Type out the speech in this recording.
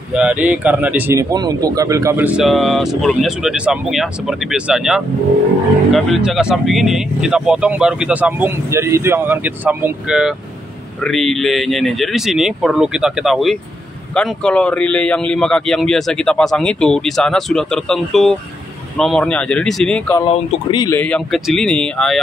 Jadi karena di sini pun untuk kabel-kabel sebelumnya sudah disambung ya, seperti biasanya. Kabel cagak samping ini kita potong baru kita sambung. Jadi itu yang akan kita sambung ke relaynya ini. Jadi di sini perlu kita ketahui, kan kalau relay yang 5 kaki yang biasa kita pasang itu di sana sudah tertentu nomornya. Jadi di sini kalau untuk relay yang kecil ini,